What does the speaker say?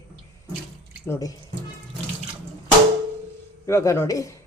ನೋಡಿ, ಇವಾಗ ನೋಡಿ.